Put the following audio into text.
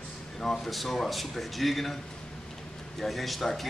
Ele é uma pessoa super digna e a gente está aqui.